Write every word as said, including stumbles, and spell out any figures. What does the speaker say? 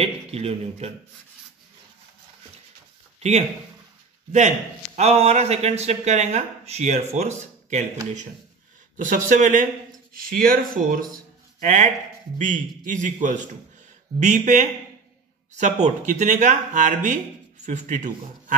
Kilo newton, ठीक है। Then अब हमारा सेकंड स्टेप क्या रहेगा, shear force calculation. तो सबसे पहले shear force at B is equals to, B पे सपोर्ट कितने का, R B fifty to का।